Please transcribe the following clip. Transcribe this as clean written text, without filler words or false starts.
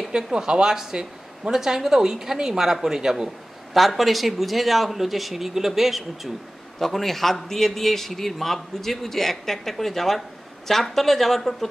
একটু একটু হাওয়া আসছে, মনে হচ্ছে আমি বোধহয় ওইখানেই মারা পড়ে যাব। তারপরে সে বুঝে যাওয়া হলো যে সিঁড়িগুলো বেশ উঁচু। তখন ওই হাত দিয়ে দিয়ে সিঁড়ির মাপ বুঝে বুঝে একটা একটা করে যাওয়ার, চারতলা যাওয়ার পর।